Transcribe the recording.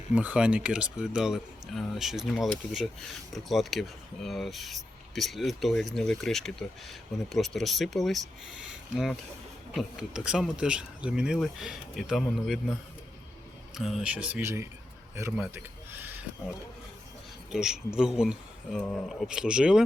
Механіки розповідали, що знімали тут вже прокладки після того, як зняли кришки, то вони просто розсипались. От. Ну, тут так само теж замінили, і там воно видно, що свіжий герметик. От. Тож двигун обслужили.